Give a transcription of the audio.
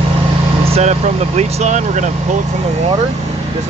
Instead of from the bleach line, we're gonna pull it from the water. This